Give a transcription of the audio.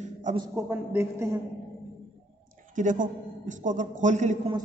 अब इसको अपन देखते हैं कि देखो इसको अगर खोल के लिखूँ मैं।